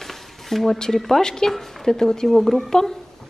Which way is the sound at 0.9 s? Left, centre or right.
Centre.